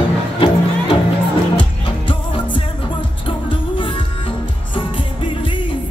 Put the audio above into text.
Lord, tell me what you gonna do. Say can't believe.